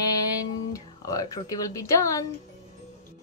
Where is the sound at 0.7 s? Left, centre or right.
Centre.